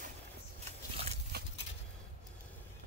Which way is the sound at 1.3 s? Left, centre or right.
Right.